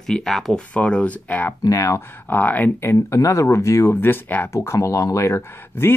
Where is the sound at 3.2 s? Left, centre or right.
Left.